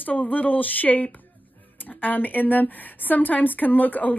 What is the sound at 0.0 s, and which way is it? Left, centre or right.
Speech, left.